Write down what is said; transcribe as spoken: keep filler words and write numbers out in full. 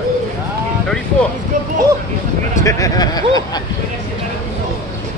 thirty-four.